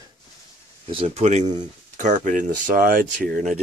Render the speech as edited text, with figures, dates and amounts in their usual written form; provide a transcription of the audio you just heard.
As I'm putting carpet in the sides here, and I